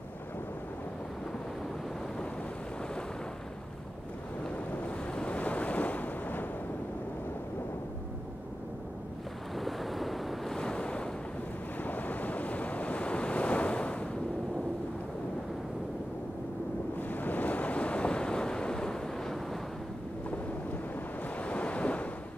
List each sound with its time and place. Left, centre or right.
4.7 s waves: left
9.6 s waves: centre
10.6 s waves: centre
11.8 s waves: left
17.1 s waves: left; by 19.3 s centre
21.4 s waves: left